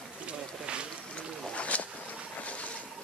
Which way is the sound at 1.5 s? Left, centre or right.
Left.